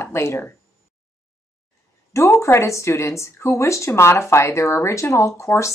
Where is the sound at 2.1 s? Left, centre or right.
Left.